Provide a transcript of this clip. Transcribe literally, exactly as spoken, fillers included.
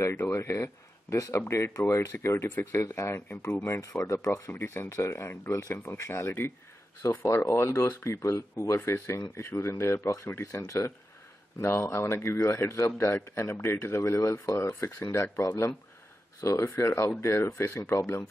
Right over here. This update provides security fixes and improvements for the proximity sensor and dual SIM functionality. So for all those people who were facing issues in their proximity sensor, now I wanna give you a heads up that an update is available for fixing that problem. So if you're out there facing problem